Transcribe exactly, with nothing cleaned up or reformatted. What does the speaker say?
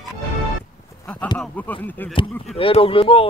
Eh, l'angle mort.